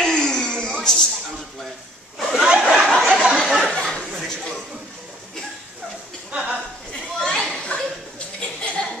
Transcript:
I'm just playing. Fix your clothes. What?